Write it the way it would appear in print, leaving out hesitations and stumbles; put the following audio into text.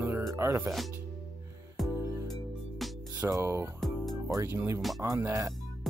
Another artifact. So, or you can leave them on that.